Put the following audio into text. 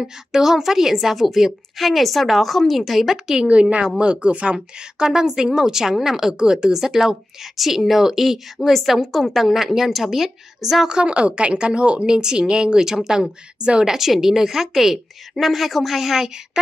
Từ hôm phát hiện ra vụ việc, 2 ngày sau đó không nhìn thấy bất kỳ người nào mở cửa phòng, còn băng dính màu trắng nằm ở cửa từ rất lâu. Chị N.I., người sống cùng tầng nạn nhân cho biết, do không ở cạnh căn hộ nên chỉ nghe người trong tầng, giờ đã chuyển đi nơi khác kể. Năm 2022,